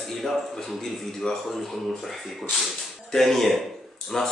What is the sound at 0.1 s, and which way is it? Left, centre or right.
A man's voice, centre.